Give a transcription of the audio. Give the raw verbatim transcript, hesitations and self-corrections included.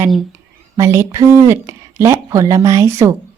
น เมล็ดพืช และผลไม้สุก